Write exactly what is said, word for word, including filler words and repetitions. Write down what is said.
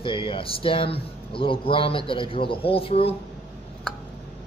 A uh, stem, a little grommet that I drilled a hole through.